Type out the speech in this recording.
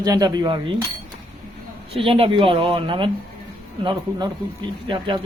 ကြမ်းတက်ပြီးပါပြီ။ရှစ်ခြမ်းတက်ပြီးတော့နံပါတ်နောက်တစ်ခုနောက်တစ်ခုပြပြ။